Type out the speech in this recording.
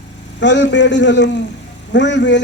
கல்மேடுகளும் முள்வேலி.